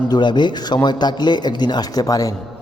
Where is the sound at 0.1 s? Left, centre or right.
Left.